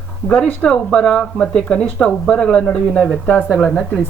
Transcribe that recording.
ಗರಿಷ್ಠ ಉಬ್ಬರ ಮತ್ತು ಕನಿಷ್ಠ ಉಬ್ಬರಗಳ ನಡುವಿನ ವ್ಯತ್ಯಾಸಗಳನ್ನು ತಿಳಿಸಿ.